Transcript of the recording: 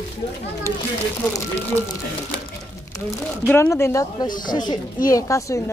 Granada in that place. Yeah, kaso in.